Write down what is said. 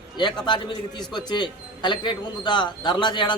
ఏకతాటి మీదకి తీసుకొచ్చి కలెక్టరేట్ ముందు ధర్నా చేయడం.